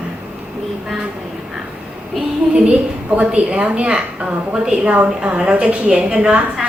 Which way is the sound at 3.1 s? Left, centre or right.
Right.